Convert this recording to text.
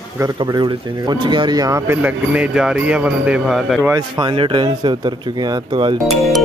घर कपड़े वपड़े चेंज पहुंच गए और यहाँ पे लगने जा रही है वंदे भारत। तो guys finally train से उतर चुके हैं। तो आज।